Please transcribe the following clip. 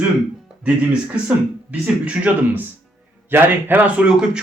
Dediğimiz kısım bizim üçüncü adımımız. Yani hemen soruyu okuyup